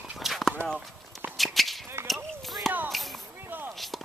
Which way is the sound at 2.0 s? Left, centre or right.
Centre.